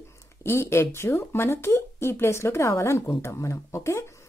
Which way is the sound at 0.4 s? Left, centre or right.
Left.